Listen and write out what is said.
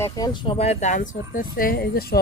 দেখেন সবাই ধান ছড়তেছে, এই যে।